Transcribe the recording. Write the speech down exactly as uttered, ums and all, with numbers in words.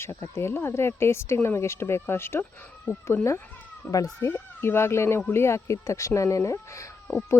ಅವಶ್ಯಕತೆ ಇಲ್ಲ. ಆದರೆ ಟೇಸ್ಟಿಗೆ ನಮಗೆ ಎಷ್ಟು ಬೇಕೋ ಅಷ್ಟು ಉಪ್ಪನ್ನು ಬಳಸಿ. ಇವಾಗಲೇ ಹುಳಿ ಹಾಕಿದ ತಕ್ಷಣವೇ ಉಪ್ಪು.